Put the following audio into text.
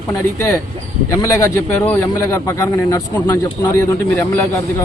అని అడిగితే ఎమ్మెల్యే గారు చెప్పారు, ఎమ్మెల్యే గారి ప్రకారంగా నేను నడుచుకుంటున్నాను చెప్తున్నారు. ఏదంటే మీరు ఎమ్మెల్యే గారి దగ్గర.